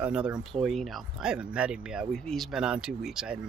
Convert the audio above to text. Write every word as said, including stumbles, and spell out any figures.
another employee now. I haven't met him yet. We've, he's been on two weeks. I hadn't